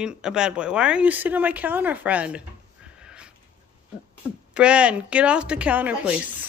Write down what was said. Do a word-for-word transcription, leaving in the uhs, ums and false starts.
A bad boy. Why are you sitting on my counter, friend? Friend, get off the counter, please.